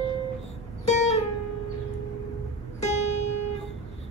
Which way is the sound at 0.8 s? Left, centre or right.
Centre.